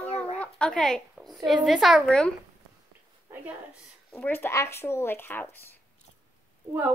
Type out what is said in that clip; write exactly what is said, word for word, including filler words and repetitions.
Okay, so, is this our room? I guess. Where's the actual, like, house? Well,